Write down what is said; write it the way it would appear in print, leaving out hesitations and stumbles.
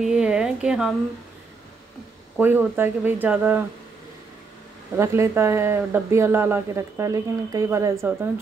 ये है कि हम कोई होता है कि भाई ज़्यादा रख लेता है, डब्बियाँ ला ला के रखता है, लेकिन कई बार ऐसा होता है ना।